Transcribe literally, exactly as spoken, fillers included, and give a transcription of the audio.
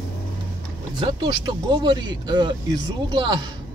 Zato što govori e, iz ugla.